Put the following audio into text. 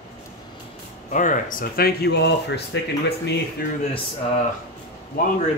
All right, so thank you all for sticking with me through this longer